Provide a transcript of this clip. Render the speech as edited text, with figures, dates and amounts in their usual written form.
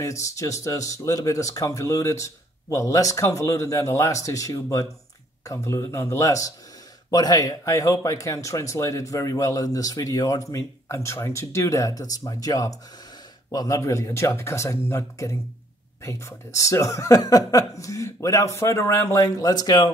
It's just a little bit as convoluted, well, less convoluted than the last issue, but convoluted nonetheless. But hey, I hope I can translate it very well in this video. I mean, I'm trying to do that. That's my job. Well, not really a job because I'm not getting paid for this. So without further rambling, let's go.